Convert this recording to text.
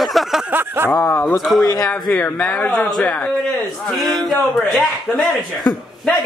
Oh, look who we have here, Manager Jack. Look who it is, Team Dobrik. Jack, the manager. Megan.